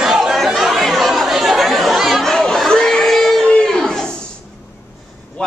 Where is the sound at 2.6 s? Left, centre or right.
Centre.